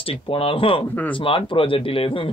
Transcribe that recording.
போனாலும் smart bro ஜட்டில எதுவும்.